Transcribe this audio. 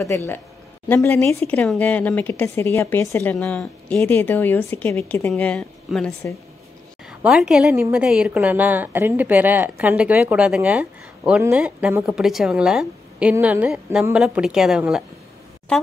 இல்லை. நம்மளை நேசிக்கிறவங்க நம்மக்கிட்ட சரியாக பேசலைன்னா ஏதேதோ யோசிக்க வைக்குதுங்க மனசு. வாழ்க்கையில் நிம்மதியாக இருக்கணும்னா ரெண்டு பேரை கண்டுக்கவே கூடாதுங்க. ஒன்று நமக்கு பிடிச்சவங்கள, இன்னொன்று நம்மளை பிடிக்காதவங்கள.